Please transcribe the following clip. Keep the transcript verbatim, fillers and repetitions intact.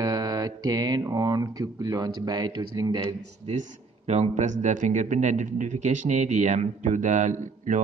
Uh, turn on quick launch by toggling this. Long press the fingerprint identification area to the.